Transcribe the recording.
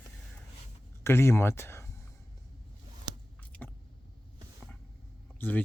Клімат.